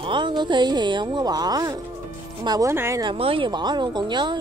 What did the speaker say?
Có khi thì không có bỏ, mà bữa nay là mới vừa bỏ luôn, còn nhớ.